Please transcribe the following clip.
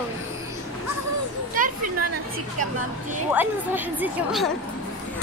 بتعرفي انه أنا نسيت كمامتي؟ وأنا صراحة نسيت كمامتي.